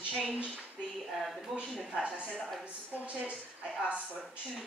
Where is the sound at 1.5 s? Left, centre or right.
Centre.